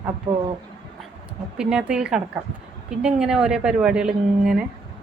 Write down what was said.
അപ്പോൾ പിന്നത്തേൽ കടക്കാം. പിന്നെ ഇങ്ങനെ ഓരോ പരിപാടികൾ ഇങ്ങനെ.